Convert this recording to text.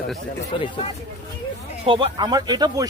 Sorry. সবাই আমার এটা।